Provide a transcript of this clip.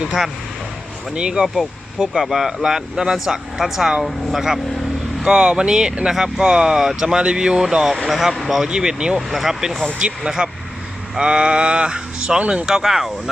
ทุกท่าน วันนี้ก็พบกับร้านนรันศักดิ์ทัศซาวนะครับ ก็วันนี้นะครับก็จะมารีวิวดอกนะครับ ดอก21นิ้วนะครับ เป็นของกิฟนะครับ2199